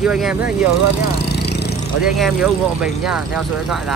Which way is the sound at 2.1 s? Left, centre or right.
Centre.